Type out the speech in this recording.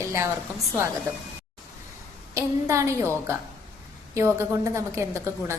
എല്ലാവർക്കും സ്വാഗതം. എന്താണ് യോഗ? യോഗ കൊണ്ട് നമുക്ക് എന്തൊക്കെ ഗുണങ്ങളാണ്?